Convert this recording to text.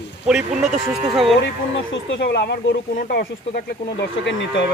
পরিপূর্ণ তো সুস্থ সবল। পরিপূর্ণ সুস্থ সবল। আমার গরু কোনোটা অসুস্থ থাকলে কোনো দর্শকের নিতে হবে।